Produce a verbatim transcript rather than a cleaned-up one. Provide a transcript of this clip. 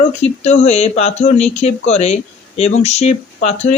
ক্ষিপ্ত হয়ে পাথর নিক্ষেপ করে এবং সে পাথরের।